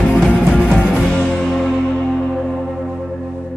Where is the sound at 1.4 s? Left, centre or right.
Centre.